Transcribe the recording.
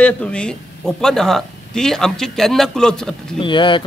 तुमी ओपन आहा ती आमची केन्ना क्लोज जातली? हे.